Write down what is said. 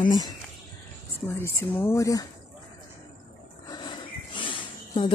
Смотрите, море. Надо.